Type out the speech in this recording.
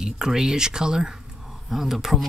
Grayish color on the promo.